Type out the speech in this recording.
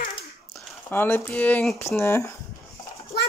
Ale piękny.